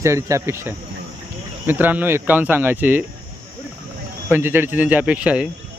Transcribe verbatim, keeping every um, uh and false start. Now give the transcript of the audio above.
चाळीसची अपेक्षा आहे. मित्रांनो, एकावन्न सांगायचे, पंचेचाळीसची त्यांची अपेक्षा आहे.